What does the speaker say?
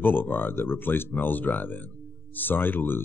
Boulevard that replaced Mel's Drive-In. Sorry to lose.